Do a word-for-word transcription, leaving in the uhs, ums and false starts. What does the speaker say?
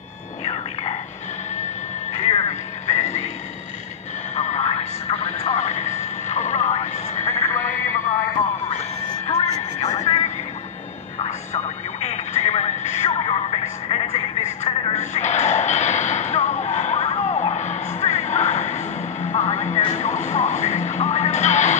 You'll be dead. Hear me, Bendy. Arise from the darkness. Arise and claim my offering. Free me, I beg you. I summon you, Ink Demon. Show your face and take this tender sheet. No, my lord, stay back. I am your prophet. I am your...